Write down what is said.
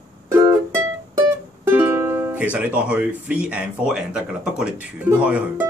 其實你當佢 three and four and 得㗎啦，不過你斷開佢。